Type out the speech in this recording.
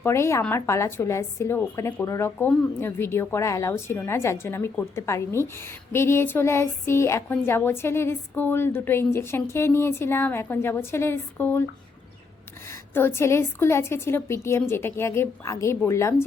পরেই আমার পালা চলে আসছিলো। ওখানে কোনো রকম ভিডিও করা অ্যালাউ ছিল না, যার জন্য আমি করতে পারিনি। বেরিয়ে চলে আসছি, এখন যাব ছেলের স্কুল। দুটো ইঞ্জেকশন খেয়ে নিয়েছিলাম, এখন যাব ছেলের স্কুল। তো ছেলের স্কুলে আজকে ছিল পিটিএম, যেটাকে আগেই বললাম।